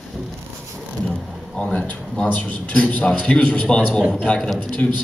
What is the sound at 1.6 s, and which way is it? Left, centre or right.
Speech, centre.